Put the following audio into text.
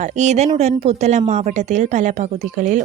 இதனுடன் புத்தளம் மாவட்டத்தில் பல பகுதிகளில்